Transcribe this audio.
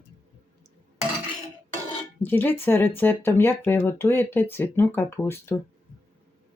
Діліться рецептом, як ви готуєте цвітну капусту.